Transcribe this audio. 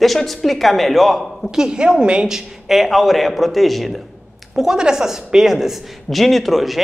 Deixa eu te explicar melhor o que realmente é a ureia protegida. Por conta dessas perdas de nitrogênio,